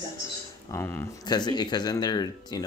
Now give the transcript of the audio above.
Because in their, you know.